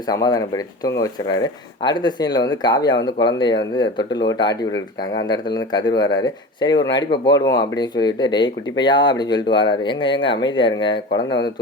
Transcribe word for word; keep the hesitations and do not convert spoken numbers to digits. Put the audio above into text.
சமாதானப்படுத்தி தூங்க வச்சிடுறாரு. அடுத்த சீனில் வந்து காவியா வந்து குழந்தைய வந்து தொட்டில் ஓட்டு ஆட்டி விட்டுட்டு இருக்காங்க. அந்த இடத்துல இருந்து கதிர் வராரு. சரி ஒரு நடிப்பை போடுவோம் அப்படின்னு சொல்லிட்டு டேய் குட்டி பையா அப்படின்னு சொல்லிட்டு வராரு. எங்க எங்க அமைதியாக இருங்க, குழந்தை வந்து.